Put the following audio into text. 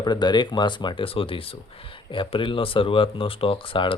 આપણે દરેક માસ માટે શોધીશું. એપ્રિલનો શરૂઆતનો સ્ટોક સાડા